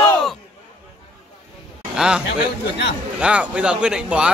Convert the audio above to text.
Bây giờ quyết định bỏ.